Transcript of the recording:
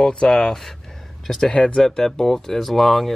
Bolts off. Just a heads up, that bolt is long.